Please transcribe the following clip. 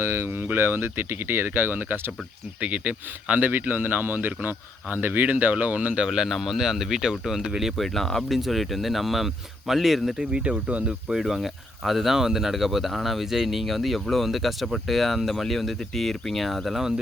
உங்களை வந்து திட்டிக்கிட்டு எதுக்காக வந்து கஷ்டப்பட்டுக்கிட்டு அந்த வீட்டில் வந்து நாம் வந்து இருக்கணும், அந்த வீடும் தேவையில்ல ஒன்றும் தேவையில்ல, நம்ம வந்து அந்த வீட்டை விட்டு வந்து வெளியே போயிடலாம் அப்படின்னு சொல்லிட்டு வந்து நம்ம மல்லி இருந்துட்டு வீட்டை விட்டு வந்து போயிடுவாங்க. அதுதான் வந்து நடக்க போகுது. ஆனால் விஜய், நீங்கள் வந்து எவ்வளோ வந்து கஷ்டப்பட்டு அந்த மல்லியை வந்து திட்டி இருப்பீங்க, அதெல்லாம் வந்து.